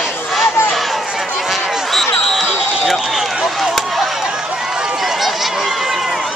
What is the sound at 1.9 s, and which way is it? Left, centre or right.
Music, centre.